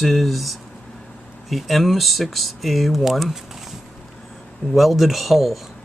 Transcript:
This is the M6A1 welded hull.